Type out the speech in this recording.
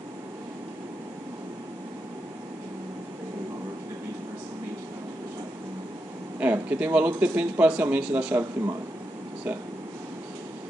Tem um valor que depende parcialmente da chave primária. É, porque tem um valor que depende parcialmente da chave primária, certo?